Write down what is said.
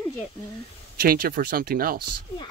Change it for something else. Yeah.